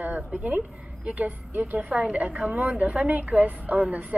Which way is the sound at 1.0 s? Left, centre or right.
Right.